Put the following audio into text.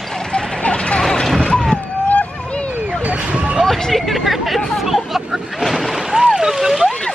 Oh, she hit her head so hard.